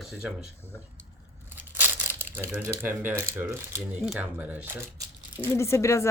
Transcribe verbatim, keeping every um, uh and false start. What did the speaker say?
Açacağım aşkım, ver. Evet, önce pembe açıyoruz. Yine iki ambalajlı. Melisa biraz.